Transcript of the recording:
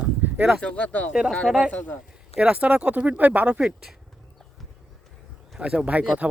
এই রাস্তাটা কত ফিট ভাই? 12 ফিট। আচ্ছা ভাই, কথা।